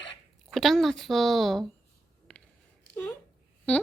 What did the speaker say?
고장났어. 응? 응?